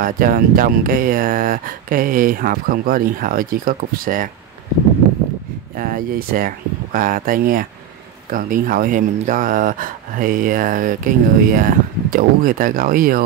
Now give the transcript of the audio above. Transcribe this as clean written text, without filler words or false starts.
Trong cái hộp không có điện thoại, chỉ có cục sạc, dây sạc và tai nghe. Còn điện thoại thì mình có thì cái người chủ người ta gói vô.